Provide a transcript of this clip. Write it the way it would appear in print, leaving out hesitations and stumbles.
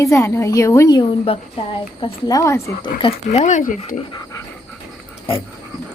झालं येऊन येऊन बघताय, कसला वास येतोय, कसला वास येतोय.